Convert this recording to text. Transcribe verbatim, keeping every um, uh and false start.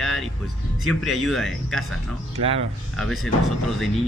Y pues siempre ayuda en casa, ¿no? Claro. A veces nosotros de niños.